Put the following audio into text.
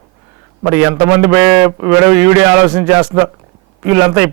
మరి ఎంతమంది ఈవిడే ఆలోచన చేస్తున్నారు? వీళ్ళంతా.